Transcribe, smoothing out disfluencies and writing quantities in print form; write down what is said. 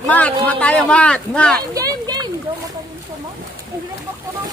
Mat! Mat tayo, mat! Mat! Game, game, game!